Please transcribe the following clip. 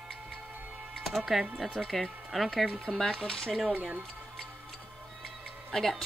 Okay, that's okay. I don't care if you come back. I'll just say no again. I got